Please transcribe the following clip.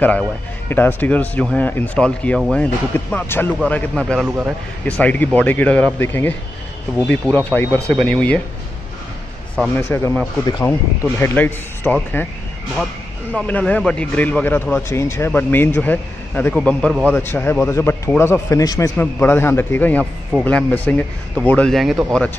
कराया हुआ है। ये टायर स्टिकर्स जो हैं इंस्टॉल किया हुआ है। देखो कितना अच्छा लुक आ रहा है, कितना प्यारा लुक आ रहा है। ये साइड की बॉडी किट अगर आप देखेंगे तो वो भी पूरा फाइबर से बनी हुई है। सामने से अगर मैं आपको दिखाऊं तो हेडलाइट्स स्टॉक हैं, बहुत नॉमिनल है, बट ये ग्रिल वगैरह थोड़ा चेंज है। बट मेन जो है देखो बम्पर बहुत अच्छा है, बहुत अच्छा, बट थोड़ा सा फिनिश में इसमें बड़ा ध्यान रखिएगा। यहाँ fog lamp missing है तो वो डल जाएंगे तो और अच्छा।